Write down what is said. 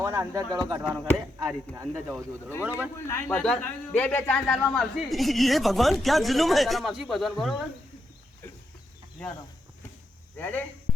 અંદર દડો કાઢવાનો ખાલી આ રીતના અંદર જવો જોઈએ દડો, બરોબર? બધા બે બે ચાન્સ આલવામાં આવશે. ये भगवान, क्या जुल्म है। આલવામાં આવશે બધાને, બરોબર? રેડી?